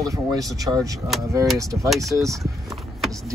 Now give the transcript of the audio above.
Different ways to charge various devices. This